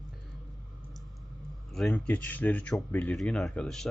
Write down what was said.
Renk geçişleri çok belirgin arkadaşlar.